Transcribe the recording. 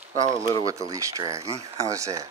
Well, a little with the leash dragging. How is that?